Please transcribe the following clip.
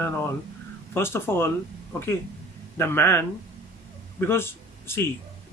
And all. First of all, okay, the man, because see,